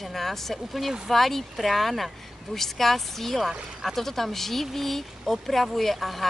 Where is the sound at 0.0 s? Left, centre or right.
Centre.